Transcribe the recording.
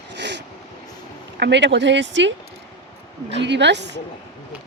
আমরা এটা কোথায় এসেছি? গিরিবাস।